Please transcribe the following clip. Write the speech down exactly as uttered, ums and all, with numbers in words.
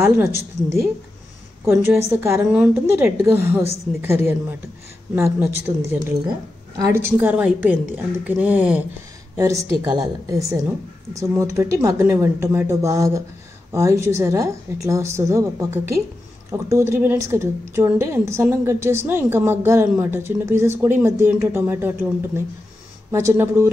నచ్చుతుంది. కొంచెం వేస్తే కారంగా ఉంటుంది, రెడ్గా వస్తుంది కర్రీ అనమాట. నాకు నచ్చుతుంది జనరల్గా. ఆడిచ్చిన కారం అయిపోయింది, అందుకనే ఎవరెస్ట్ కలాలు వేసాను. సో మూత పెట్టి మగ్గనివ్వండి. టొమాటో బాగా ఆయిల్ చూసారా ఎట్లా వస్తుందో పక్కకి. ఒక టూ త్రీ మినిట్స్కి చూడండి ఎంత సన్నంగా కట్ చేసినా ఇంకా మగ్గాలన్నమాట. చిన్న పీసెస్ కూడా ఈ మధ్య ఏంటో టొమాటో అట్లా ఉంటున్నాయి. మా చిన్నప్పుడు.